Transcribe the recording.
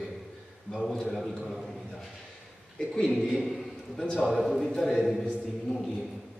Va oltre la piccola comunità. E quindi ho pensato di approfittare di questi minuti.